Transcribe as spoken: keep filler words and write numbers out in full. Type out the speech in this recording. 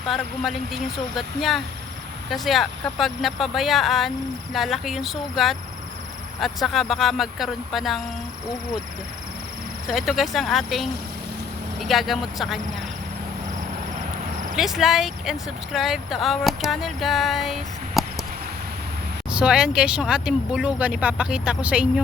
Para gumaling din yung sugat niya. Kasi ah, kapag napabayaan, lalaki yung sugat at saka baka magkaroon pa ng uhod. So ito guys ang ating igagamot sa kanya. Please like and subscribe to our channel, guys. So ayan guys yung ating bulugan, ipapakita ko sa inyo.